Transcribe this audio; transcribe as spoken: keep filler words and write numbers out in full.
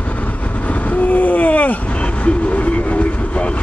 Uh, We gotta wait for Buzz.